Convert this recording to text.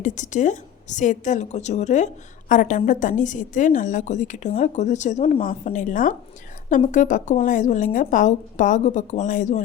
இடிச்சிட்டு சேர்த்து அதில் கொஞ்சம் ஒரு அரை டம்ளர் தண்ணி சேர்த்து நல்லா கொதிக்கட்டுங்க. கொதித்ததும் நம்ம ஆஃப் பண்ணிடலாம். நமக்கு பக்குவம்லாம் எதுவும் இல்லைங்க, பாகு பக்குவம்லாம் எதுவும்.